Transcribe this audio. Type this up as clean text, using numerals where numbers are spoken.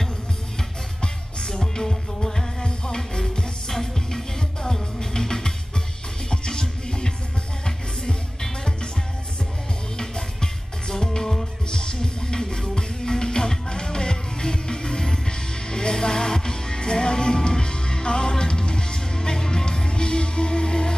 So the one I want, and yes, I'm being bold. I think that you should be someone that I can see, but I just gotta say, I don't wanna issue you, but will you come my way? If I tell you all the things you make me feel.